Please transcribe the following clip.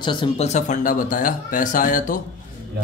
अच्छा सिंपल सा फंडा बताया, पैसा आया तो।